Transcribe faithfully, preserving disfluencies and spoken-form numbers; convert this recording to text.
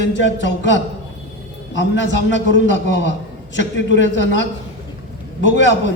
त्यांच्या चौकात आमना सामना करून दाखवावा. शक्तितुऱ्याचा नाच बघूया आपण.